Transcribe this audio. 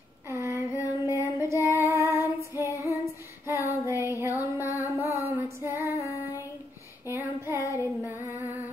I remember Daddy's hands, how they held my mama tight and patted my